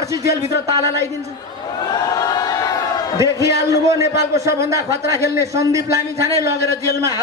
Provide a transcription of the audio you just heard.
जेलभित्र ताला लगाइदिन्छ। देखिहाल्नुभयो नेपालको सबभन्दा खतरा खेल्ने सन्दीप लामिछाने लगेर जेलमा।